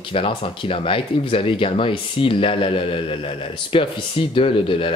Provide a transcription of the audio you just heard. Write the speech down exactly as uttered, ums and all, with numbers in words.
Équivalence en kilomètres. Et vous avez également ici la, la, la, la, la, la, la superficie de, de, de la